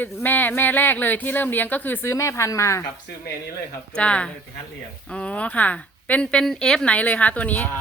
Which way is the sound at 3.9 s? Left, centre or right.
Centre.